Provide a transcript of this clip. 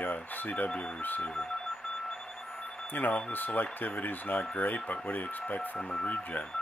CW receiver. You know, the selectivity is not great, but what do you expect from a regen?